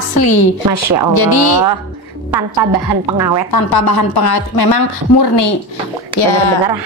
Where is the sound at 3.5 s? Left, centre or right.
Left.